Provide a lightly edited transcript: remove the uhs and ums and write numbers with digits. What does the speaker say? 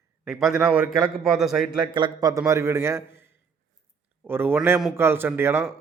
இன்றைக்கி பார்த்தீங்கன்னா ஒரு கிழக்கு பார்த்த சைட்டில் கிழக்கு பார்த்த மாதிரி வீடுங்க. ஒரு 1.75 சென்ட் இடம்.